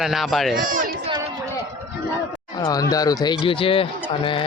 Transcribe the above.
ના પાડે. અંધારું થઈ ગયું છે અને.